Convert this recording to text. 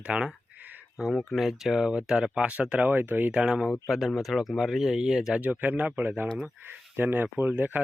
ધાણા અમુકને જ વધારે પાસતરા હોય તો એ ધાણામાં ઉત્પાદનમાં થોડોક માર રહીએ, એ જાજો ફેર ના પડે ધાણામાં. જેને ફૂલ દેખા.